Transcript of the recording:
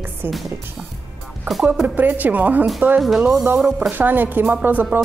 Ekscentrična. Kako jo preprečimo? To je zelo dobro vprašanje, ki ima pravzaprav